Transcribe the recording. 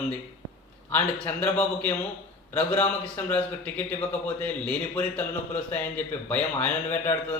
And చంద్రబాబుకేమో రఘురామకృష్ణంరాజుకు ticket ఇవ్వకపోతే లేనిపోని తలనొప్పులు వస్తాయని చెప్పి భయం ఆయనను వెంటాడుతుంది.